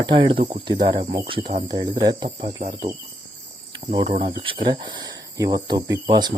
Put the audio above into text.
ಹಠ ಹಿಡಿದು ಕೂತಿದ್ದಾರೆ ಮೋಕ್ಷಿತ ಅಂತ ಹೇಳಿದರೆ ತಪ್ಪಾಗಲಾರ್ದು. ನೋಡೋಣ ವೀಕ್ಷಕರೇ, ಇವತ್ತು ಬಿಗ್ ಬಾಸ್.